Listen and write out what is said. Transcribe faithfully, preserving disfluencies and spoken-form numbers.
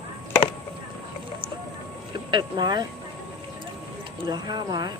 สิบเอ็ดไม้ เหลือห้าไม้